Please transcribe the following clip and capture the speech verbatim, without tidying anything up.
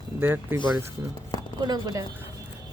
দেখ তুই পারিস কিনা। কোন অঙ্কটা?